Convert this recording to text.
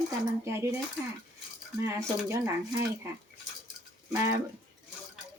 กำลังใจด้วยนะค่ะ มาชมย้อนหลังให้ค่ะ มา